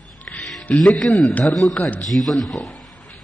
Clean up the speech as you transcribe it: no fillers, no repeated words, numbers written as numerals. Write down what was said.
लेकिन धर्म का जीवन हो।